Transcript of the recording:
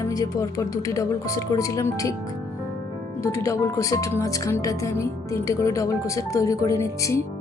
আমি যে পরপর দুটি ডবল ক্রোশেট করেছিলাম, ঠিক দুটি ডবল ক্রোশেট মাঝখানটাতে আমি তিনটে করে ডবল ক্রোশেট তৈরি করে নিচ্ছি।